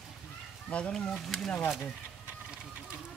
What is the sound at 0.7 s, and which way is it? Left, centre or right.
Speech, left.